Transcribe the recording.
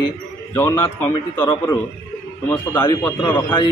Jagannath committee ତରଫରୁ ସମସ୍ତ ଦାବିପତ୍ର ରଖାଯାଇଛି।